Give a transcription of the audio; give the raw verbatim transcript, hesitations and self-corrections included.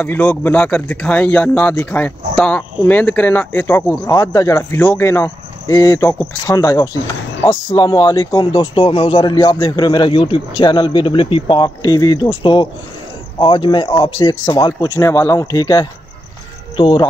Vlog बनाकर दिखाएं या ना दिखाएं। ता उम्मीद करें ना ये तो आपको रात का जड़ा व्लॉग है ना ये तो आपको पसंद आया उसी। अस्सलाम वालेकुम दोस्तों, मैं उज़ैर अली, आप देख रहे हो मेरा YouTube channel B W P Pak T V. दोस्तों आज मैं आपसे एक सवाल पूछने वाला हूँ, ठीक है। तो।